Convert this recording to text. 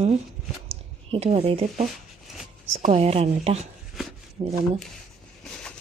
ഇതും അതെ, ഇതിപ്പോൾ സ്ക്വയറാണ് കേട്ടോ. ഇതൊന്ന്.